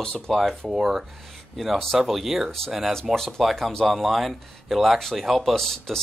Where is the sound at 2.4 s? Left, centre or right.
Centre.